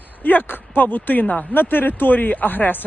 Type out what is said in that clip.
Як павутина на території агресора.